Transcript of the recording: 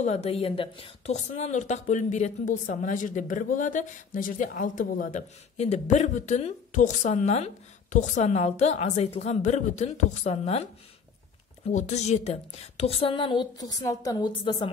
Болады енді 90-нан ортақ бөлім беретін болса, мына жерде 1 болады, мына жерде 6 болады. Енді 1,90-нан 96 азайтылған 1,90-нан 37. 90-нан 96-тан 30 дасам.